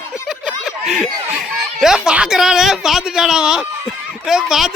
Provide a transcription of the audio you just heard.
ஏ பாக்குறானே, பாத்துட்டாடாவா? ஏ பாத்து.